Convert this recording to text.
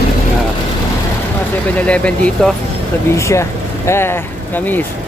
Mga 7-Eleven dito sa Bisha. Eh, kamis.